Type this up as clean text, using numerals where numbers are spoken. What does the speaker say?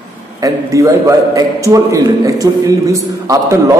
and divide by actual yield. Actual yield means after loss.